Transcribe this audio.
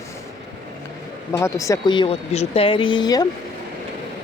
Багато всякої от біжутерії є.